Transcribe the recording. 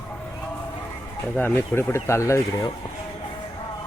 आता आम्ही पुढे पुढे चाललो इकडे हो.